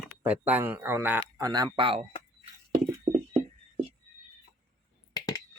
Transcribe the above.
ไปตั้งเอาน้ำเปล่า